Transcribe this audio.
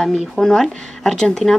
ሆኗል። አርጀንቲና።